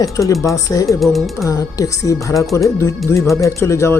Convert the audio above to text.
Actually বাসে এবং taxi ভাড়া করে দুইভাবে অ্যাকচুয়ালি যাওয়া।